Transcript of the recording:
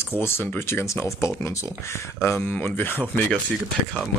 Groß sind durch die ganzen Aufbauten und so. Und wir auch mega viel Gepäck haben.